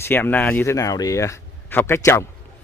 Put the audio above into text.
Xem na như thế nào để học cách trồng.